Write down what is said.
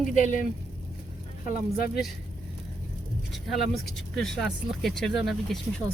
Gidelim. Halamız küçük bir rahatsızlık geçirdi. Ona bir geçmiş olsun.